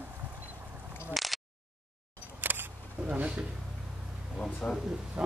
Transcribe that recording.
Rahmetli.